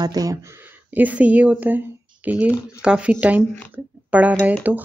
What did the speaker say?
हैं। इससे ये होता है कि ये काफ़ी टाइम पड़ा रहे तो।